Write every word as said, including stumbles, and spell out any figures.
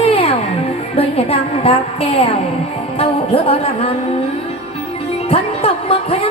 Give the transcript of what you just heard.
วโดยดำดาบแก้วเต้าเรืออรหันต์ ขันตกมาขยัน